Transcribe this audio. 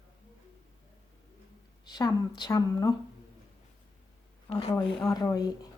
ฉ่ำฉ่ำเนาะ อร่อย อร่อย